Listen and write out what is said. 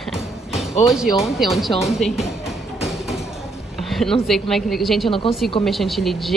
Hoje, ontem, ontem, ontem. Não sei como é que... Gente, eu não consigo comer chantilly de